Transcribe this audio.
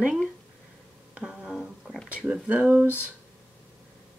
Grab two of those.